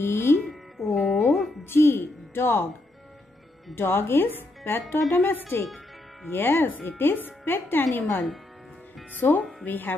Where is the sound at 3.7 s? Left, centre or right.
Left.